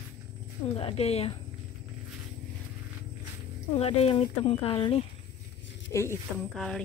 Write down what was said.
Enggak ada ya. Enggak ada yang hitam kali. Hitam kali.